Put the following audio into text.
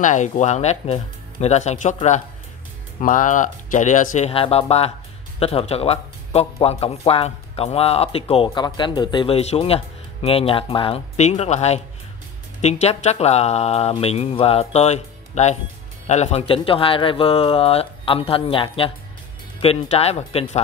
Này của hãng NET người ta sản xuất ra mà chạy DAC 233, tích hợp cho các bác có quang cổng quang, cổng optical, các bác kém từ TV xuống nha. Nghe nhạc mạng tiếng rất là hay, tiếng chép rất là mịn và tơi. Đây là phần chỉnh cho hai driver âm thanh nhạc nha, kênh trái và kênh phải.